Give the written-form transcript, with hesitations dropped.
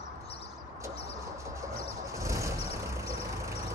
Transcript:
(no speech)